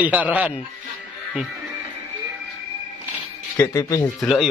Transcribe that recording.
Bayaran. Gek tipis delok.